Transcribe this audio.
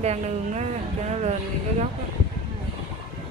Đang nương á, cho nó lên cái góc á.